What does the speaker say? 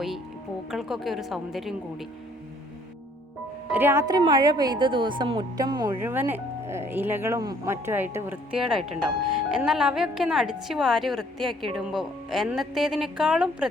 പൂക്കൾക്കൊക്കെ ഒരു സൗന്ദര്യം കൂടി. രാത്രി മഴ പെയ്ത ദിവസം മുറ്റം മുഴുവൻ ഇലകളും മറ്റുമായിട്ട് വൃത്തികേടായിട്ടുണ്ടാവും. എന്നാൽ അവയൊക്കെ ഒന്ന് അടിച്ച് വാരി വൃത്തിയാക്കി ഇടുമ്പോൾ എന്നത്തേതിനേക്കാളും.